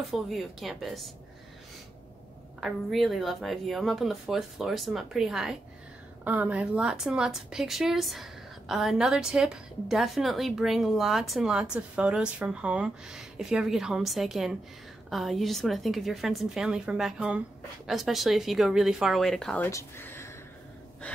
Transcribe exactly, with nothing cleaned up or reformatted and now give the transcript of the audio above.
Beautiful view of campus. I really love my view. I'm up on the fourth floor, so I'm up pretty high. Um, I have lots and lots of pictures. Uh, another tip, definitely bring lots and lots of photos from home if you ever get homesick and uh, you just want to think of your friends and family from back home, especially if you go really far away to college.